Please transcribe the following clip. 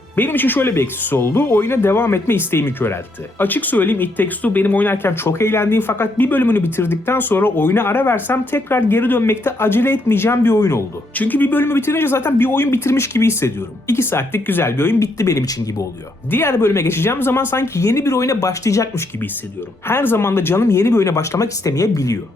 Benim için şöyle bir eksisi oldu. Oyuna devam etme isteğimi köreltti. Açık söyleyeyim, It Takes Two benim oynarken çok eğlendiğim fakat bir bölümünü bitirdikten sonra oyuna ara versem tekrar geri dönmekte acele etmeyeceğim bir oyun oldu. Çünkü bir bölümü bitirince zaten bir oyun bitirmiş gibi hissediyorum. 2 saatlik güzel bir oyun bitti benim için gibi oluyor. Diğer bölüme geçeceğim zaman sanki yeni bir oyuna başlayacakmış gibi hissediyorum. Her zaman da canım yeni bir oyuna başlamak istemeyebiliyor.